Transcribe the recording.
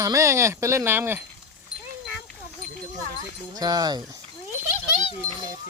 หาแม่ไง ไปเล่นน้ำไง เล่นน้ำกับพี่เหรอ ใช่ พี่แม่